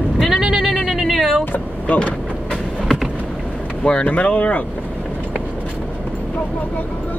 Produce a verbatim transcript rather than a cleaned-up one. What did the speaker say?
No, no, no, no, no, no, no, no, no. Go. We're in the middle of the road. Go, go, go, go, go.